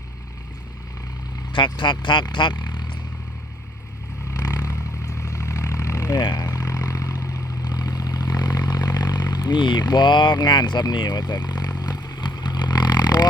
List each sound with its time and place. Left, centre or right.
1.5 s speech: left
4.5 s vehicle: left
9.3 s speech: left
11.8 s vehicle: left